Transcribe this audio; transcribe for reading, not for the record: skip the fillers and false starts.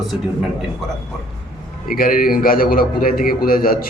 Procedure maintain করার পর। এই গাড়ির গাঁজাগুলো কোথায় থেকে কোথায় যাচ্ছে?